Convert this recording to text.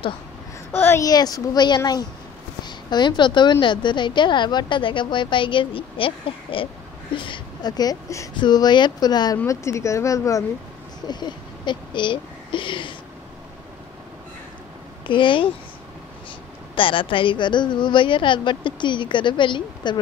তো ও ইয়ে শুভু ভাইয়া নাই। আমি প্রথমে নেদারাইটের আর্মারটা দেখা ভয় পাই গেছি। ওকে, শুভু ভাইয়ার পুরো আর্মার চুরি করে ফেলবো আমি। ওকে, তাড়াতাড়ি করে শুভু ভাইয়ার আর্মারটা চুরি করে ফেলি, তারপর।